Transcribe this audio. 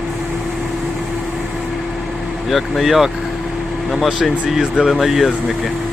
Як не як, на машинці їздили наїзники.